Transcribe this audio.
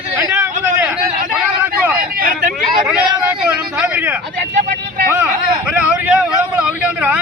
ಅನ್ಯಾಯ ಆಗುತ್ತದೆ. ಪಗಾರ ಹಾಕು. ಪಗಾರ ಹಾಕು ನಮ್ಮ ಸಾಹೇಬರಿಗೆ. ಬರೀ ಅವ್ರಿಗೆ ಅವ್ರಿಗೆ ಅಂದ್ರ.